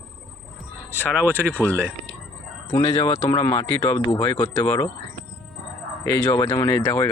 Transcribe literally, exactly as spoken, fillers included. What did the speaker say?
সারা বছরই ফুল দেয়। পুনে জবা তোমরা মাটি টব উভয় করতে পারো। এই জবা যেমন এই দেখো।